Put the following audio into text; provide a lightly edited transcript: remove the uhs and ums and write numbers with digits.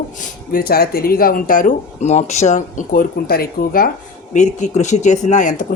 వీరు చాలా తెలివిగా ఉంటారు, మోక్షం కోరుకుంటారు ఎక్కువగా. వీరికి కృషి చేసినా ఎంత కృషి.